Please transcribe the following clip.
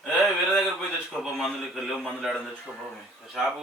ఏ వేరే దగ్గర పోయి తెచ్చుకోపో మందులు, ఇక్కడ లేవు మందులు, ఆడ తెచ్చుకోపో షాపు.